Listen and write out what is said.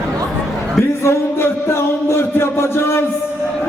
Biz 14'te 14 yapacağız.